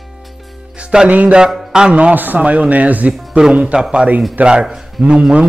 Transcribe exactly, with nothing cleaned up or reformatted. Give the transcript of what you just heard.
Está linda a nossa maionese pronta para entrar num